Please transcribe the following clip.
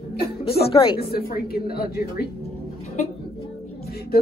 This is great. This is Frank and Jerry.